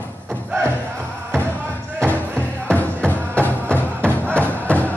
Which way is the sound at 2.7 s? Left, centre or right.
Left.